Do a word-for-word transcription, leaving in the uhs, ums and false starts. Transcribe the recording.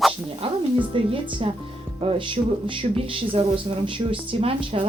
Але мені здається, що, що більші за розміром, що ось ці менші, але